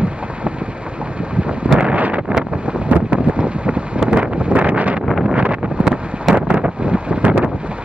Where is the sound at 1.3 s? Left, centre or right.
Right.